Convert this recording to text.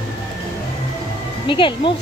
Miguel, move.